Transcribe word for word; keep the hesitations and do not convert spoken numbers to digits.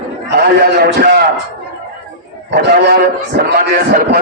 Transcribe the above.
आज या गावच्या पदावर सन्माननीय सरपंच.